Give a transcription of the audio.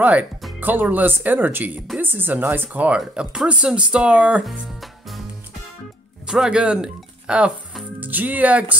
Right, Colorless Energy. This is a nice card. A Prism Star Dragon FGX.